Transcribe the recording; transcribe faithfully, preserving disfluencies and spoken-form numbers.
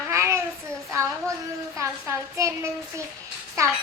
ห้าหนึ่งศูนย์สองหกหนึ่งสองสองเจ็ดหนึ่งสี่สอง